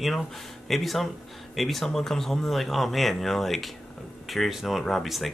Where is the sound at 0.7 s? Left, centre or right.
Centre.